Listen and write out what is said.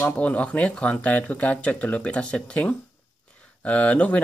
បងប្អូនទាំងអស់គ្នាគ្រាន់តែធ្វើការចុចទៅលើពាក្យថា setting នោះវា។